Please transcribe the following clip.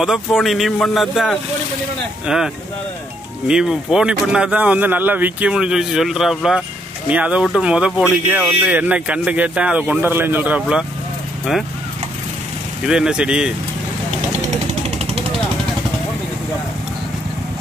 மொத போனி நீ பண்ணாதான், நீ போனி பண்ணாதான் வந்து நல்லா விற்கும்னு சொல்லி சொல்கிறாப்புல. நீ அதை விட்டு மொத போனிக்கே வந்து என்ன கண்டு கேட்டேன் அதை கொண்டு வரலன்னு சொல்கிறாப்புல. இது என்ன செடி?